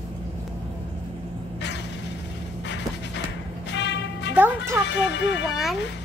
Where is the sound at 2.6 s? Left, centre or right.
Left.